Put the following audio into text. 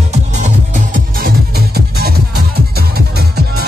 (no speech)